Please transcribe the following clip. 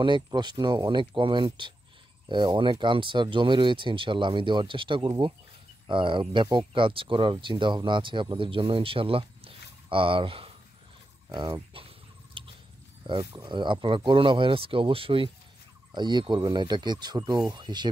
অনেক প্রশ্ন, অনেক কমেন্ট, অনেক আনসার জমে রয়েছে, ইনশাল্লাহ আমি দেওয়ার চেষ্টা করব। ব্যাপক কাজ করার চিন্তাভাবনা আছে আপনাদের জন্য ইনশাল্লাহ। আর আপনারা করোনা ভাইরাসকে অবশ্যই ইয়ে করবেন না, এটাকে ছোট হিসেবে।